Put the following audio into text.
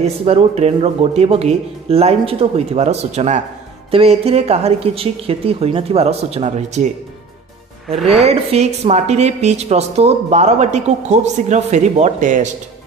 ଆସିବାରୁ ଟ୍ରେନ୍ର ଗୋଟିଏ ବଗି ଲାଇନଚ୍ୟୁତ ହୋଇଥିବାର ସୂଚନା। ତେବେ ଏଥିରେ କାହାରି କିଛି କ୍ଷତି ହୋଇନଥିବାର ସୂଚନା ରହିଛି। ରେଡ୍ ଫିକ୍ସ ମାଟିରେ ପିଚ୍ ପ୍ରସ୍ତୁତ, ବାରବାଟୀକୁ ଖୁବ୍ ଶୀଘ୍ର ଫେରିବ ଟେଷ୍ଟ।